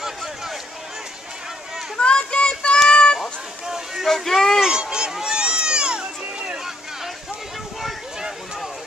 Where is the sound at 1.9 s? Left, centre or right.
Centre.